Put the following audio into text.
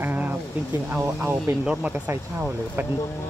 จริงๆเอาเป็นรถมอเตอร์ไซค์เช่าหรือเป็น